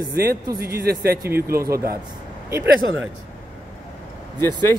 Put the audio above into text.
317 mil quilômetros rodados. Impressionante. 16